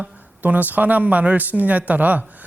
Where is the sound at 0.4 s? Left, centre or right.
Right.